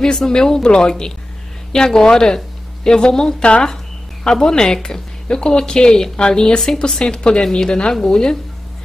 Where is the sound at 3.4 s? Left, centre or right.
Left.